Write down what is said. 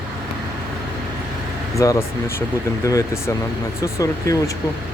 Зараз ми ще будемо дивитися на цю сороківочку.